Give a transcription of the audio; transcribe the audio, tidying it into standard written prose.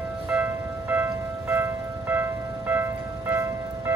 (no speech)